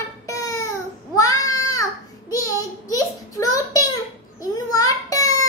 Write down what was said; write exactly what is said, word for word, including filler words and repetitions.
Water. Wow! The egg is floating in water.